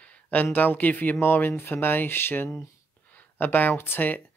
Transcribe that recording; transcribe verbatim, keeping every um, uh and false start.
and I'll give you more information about it.